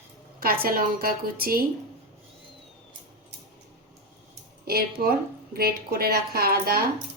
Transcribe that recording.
কাঁচা লঙ্কা কুচি, এরপর গ্রেট করে রাখা আদা।